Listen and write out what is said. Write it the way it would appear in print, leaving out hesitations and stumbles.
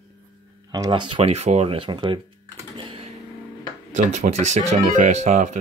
And the last 24 in this one, because I've done 26 on the first half.